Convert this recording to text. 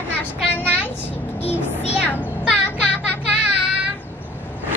Наш каналчик и всем пока-пока!